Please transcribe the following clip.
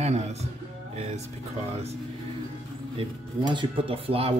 Bananas is because once you put the flour